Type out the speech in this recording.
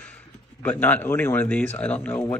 But not owning one of these, I don't know what